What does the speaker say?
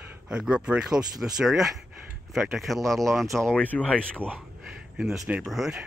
I grew up very close to this area. In fact, I cut a lot of lawns all the way through high school in this neighborhood.